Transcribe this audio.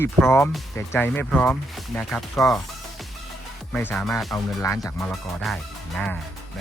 พร้อมแต่ใจไม่พร้อมนะครับ ก็ ไม่สามารถเอาเงินล้านจากมะละกอได้นะ